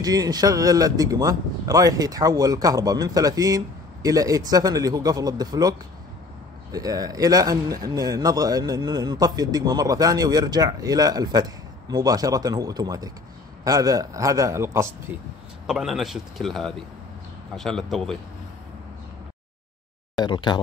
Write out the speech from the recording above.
نشغل الدقمة رايح يتحول الكهرباء من 30 إلى 87 اللي هو قفل ال diff lock، إلى أن نطفي الدقمة مرة ثانية ويرجع إلى الفتح مباشرة، هو أوتوماتيك. هذا القصد فيه. طبعا أنا شلت كل هذه عشان للتوضيح. الكهرباء.